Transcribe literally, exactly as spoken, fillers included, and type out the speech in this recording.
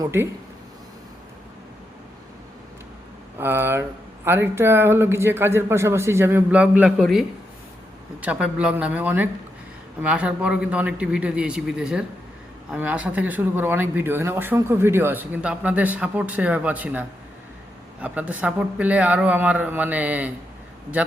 মোটামুটি। আর আরেকটা হলো কি যে কাজের পাশাপাশি যে আমি ব্লগগুলো করি, চাপাই ব্লগ নামে, অনেক আমি আসার পরও কিন্তু অনেকটি ভিডিও দিয়েছি বিদেশের। আমি আসা থেকে শুরু করে অনেক ভিডিও, এখানে অসংখ্য ভিডিও আছে, কিন্তু আপনাদের সাপোর্ট সেভাবে পাচ্ছি না। আপনাদের সাপোর্ট পেলে আরও আমার মানে।